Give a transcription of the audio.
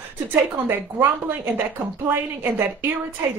to take on that grumbling and that complaining and that irritated